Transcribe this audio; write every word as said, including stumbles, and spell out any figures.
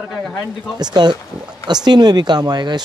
इसका आस्तीन में भी काम आएगा।